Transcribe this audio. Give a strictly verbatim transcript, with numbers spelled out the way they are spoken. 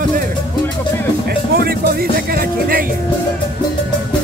El público pide. El público dice que la Chineye.